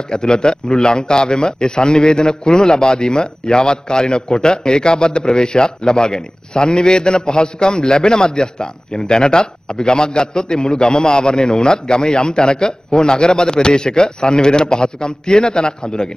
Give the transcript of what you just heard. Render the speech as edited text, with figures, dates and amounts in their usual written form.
ඇතුළත මුළු ලංකාවෙම ඒ සන්නිවේදන කුළුණු ලබා දීම යාවත්කාලීන කොට ඒකාබද්ධ ප්‍රවේශයක් ලබා ගැනීම. සන්නිවේදන පහසුකම් ලැබෙන මධ්‍යස්ථාන. කියන්නේ දැනටත් අපි ගමක් ගත්තොත් ඒ මුළු ගමම ආවරණය නොවුනත් ගමේ යම් තැනක හෝ නගරබද ප්‍රදේශයක සන්නිවේදන පහසුකම් තියෙන තැනක් හඳුනගෙන.